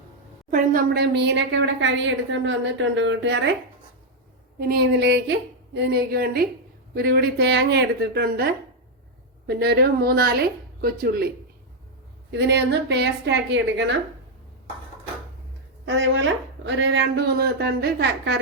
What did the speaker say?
ഇപ്പോഴും നമ്മുടെ മീനൊക്കെ ഇവിടെ കഴുകി എടുത്തുകൊണ്ട് വന്നിട്ടുണ്ട് കൂട്ടുകാരെ. ഇനി ഇതിലേക്ക് വേണ്ടി ഒരു പിടി തേങ്ങ എടുത്തിട്ടുണ്ട്. പിന്നെ ഒരു 3-4 കൊച്ചുള്ളി. ഇതിനെ ഒന്ന് പേസ്റ്റാക്കി എടുക്കണം. അതേപോലെ ഒരു 2-3 തണ്ട്.